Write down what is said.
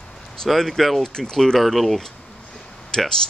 So I think that'll conclude our little test.